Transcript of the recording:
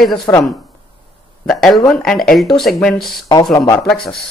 Arises from the L1 and L2 segments of lumbar plexus.